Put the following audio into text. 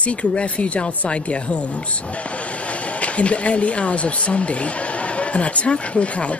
Seek refuge outside their homes. In the early hours of Sunday, an attack broke out.